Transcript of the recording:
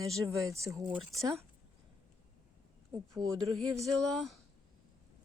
Живець горця. У подруги взяла.